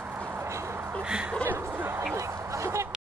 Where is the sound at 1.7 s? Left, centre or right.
Right.